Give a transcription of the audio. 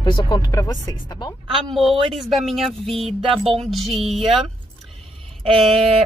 Depois eu conto pra vocês, tá bom? Amores da minha vida, bom dia.